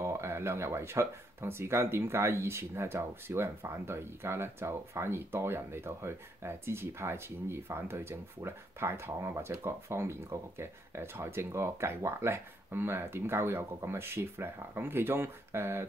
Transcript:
量入為出，同時間點解以前咧就少人反對，而家咧就反而多人嚟到去支持派錢而反對政府咧派糖啊或者各方面嗰個嘅財政嗰個計劃咧？咁點解會有個咁嘅 shift 咧嚇？咁其中。